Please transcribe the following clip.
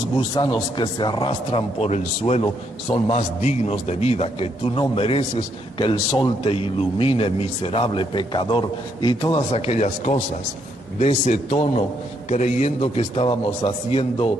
Gusanos que se arrastran por el suelo son más dignos de vida que tú. No mereces que el sol te ilumine, miserable pecador, y todas aquellas cosas de ese tono, creyendo que estábamos haciendo.